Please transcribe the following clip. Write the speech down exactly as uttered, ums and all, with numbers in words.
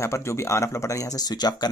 यहाँ पर जो भी on off button यहाँ से स्विच ऑफ करना।